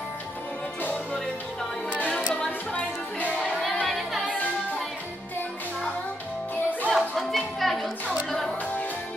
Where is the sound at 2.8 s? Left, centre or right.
Left.